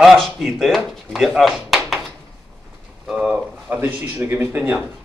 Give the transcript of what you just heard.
H и T, где H одночастичный гамильтониан.